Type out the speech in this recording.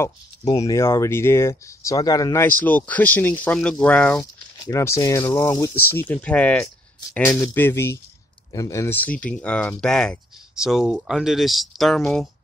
Boom, they already there. So I got a nice little cushioning from the ground, you know what I'm saying, along with the sleeping pad and the bivvy and the sleeping bag. So under this thermal.